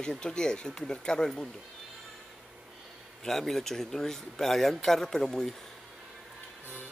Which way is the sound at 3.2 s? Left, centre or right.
Centre.